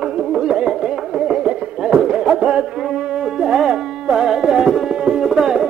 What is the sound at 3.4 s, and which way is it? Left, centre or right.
Music, centre.